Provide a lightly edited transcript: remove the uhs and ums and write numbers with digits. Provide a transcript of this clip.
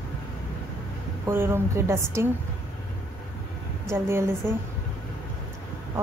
पूरे रूम की डस्टिंग जल्दी जल्दी से।